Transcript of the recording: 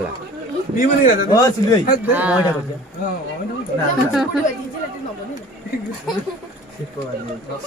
ପିଇବୁନି? ଓ ସିଲୁ ଭାଇ, ଅଇଁଠା କରୁଛି।